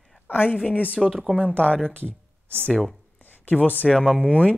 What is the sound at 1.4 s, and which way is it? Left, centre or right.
Speech, left.